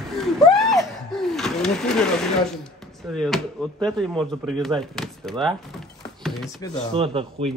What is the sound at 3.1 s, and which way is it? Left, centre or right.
Speech, centre.